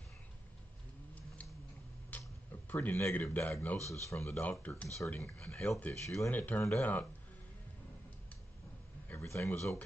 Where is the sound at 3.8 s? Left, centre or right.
Left.